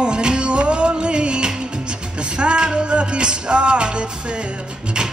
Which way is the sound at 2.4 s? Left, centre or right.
Right.